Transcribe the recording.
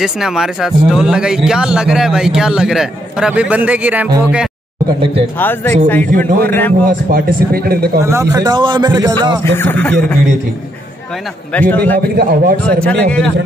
जिसने हमारे साथ स्टॉल लगाई। क्या लग रहा है भाई, क्या लग रहा है? और अभी बंदे की रैंप वॉक है। Conducted. How's the So if you know anyone excitement for ramp walk? who has participated in the competition, please ask them to be here immediately. कोई ना, We will be having the award ceremony of the different.